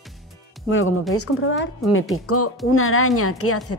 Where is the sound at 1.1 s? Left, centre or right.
Left.